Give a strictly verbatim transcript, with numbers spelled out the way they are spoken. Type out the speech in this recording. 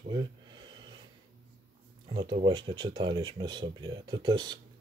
No to właśnie czytaliśmy sobie. To, to jest.